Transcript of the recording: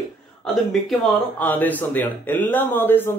അത് മിക്കവാറും ആദേശസന്ധിയാണ്. എല്ലാ ആദേശ